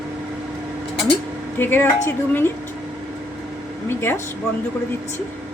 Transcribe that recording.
আমি ঢেকে রাখছি 2 মিনিট। আমি গ্যাস বন্ধ করে দিচ্ছি।